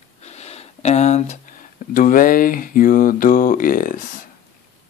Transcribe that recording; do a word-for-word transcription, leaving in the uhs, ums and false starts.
And the way you do is,